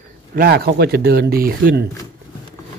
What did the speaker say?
รากเขาก็จะเดินดีขึ้น